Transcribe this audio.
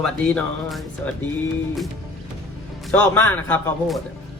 วัสดีหน่อย สวัสดี ชอบมากนะครับข้าวโพด